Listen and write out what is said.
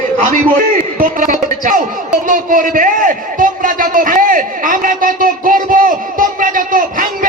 আমি বলি, তোমরা চাও তত করবে, তোমরা যত আমরা তত করব, তোমরা যত ভাঙবে।